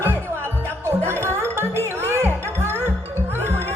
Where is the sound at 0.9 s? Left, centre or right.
Right.